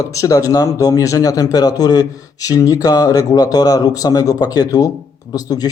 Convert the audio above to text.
Przydać nam do mierzenia temperatury silnika, regulatora lub samego pakietu. Po prostu gdzieś.